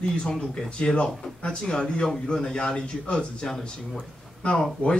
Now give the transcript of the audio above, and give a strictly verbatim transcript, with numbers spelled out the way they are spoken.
利益冲突给揭露，那进而利用舆论的压力去遏制这样的行为。那我会。